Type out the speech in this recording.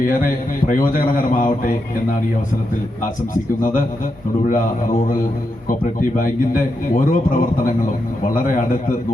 ഏറെ പ്രയോജനകരമാവട്ടെ എന്നാണ് ഈ അവസരത്തിൽ ആശംസിക്കുന്നത്. തൊടുപുഴ റൂറൽ കോപ്പറേറ്റീവ് ബാങ്കിന്റെ ഓരോ പ്രവർത്തനങ്ങളും വളരെ അടുത്ത്.